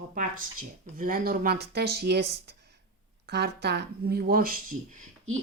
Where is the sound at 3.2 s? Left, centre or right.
Right.